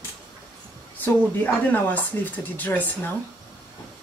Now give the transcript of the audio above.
So we'll be adding our sleeve to the dress now.